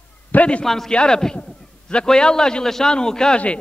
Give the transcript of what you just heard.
Predislamski Arapi, za koje Allah dželle šanuhu kaže.